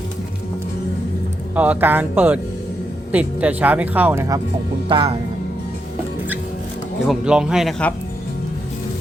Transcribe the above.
อาการเปิด ติดแต่ชาร์จไม่เข้านะครับ ของคุณต้านะครับ เดี๋ยวผมลองให้นะครับ